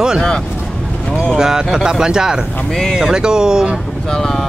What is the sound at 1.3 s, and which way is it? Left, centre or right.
Speech, centre.